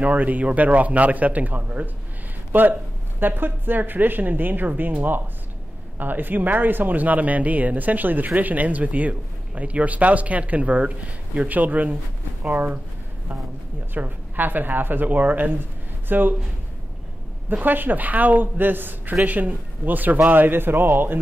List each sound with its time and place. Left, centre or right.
0.0 s speech: right
13.9 s speech: right
17.5 s a man's voice: right